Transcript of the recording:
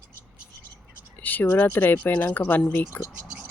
శివరాత్రి అయిపోయినాక 1 వీక్.